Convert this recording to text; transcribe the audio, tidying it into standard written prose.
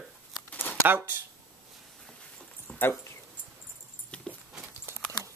Out. Out.